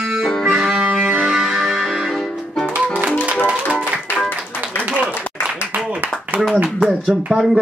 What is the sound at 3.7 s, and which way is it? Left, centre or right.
Music, centre.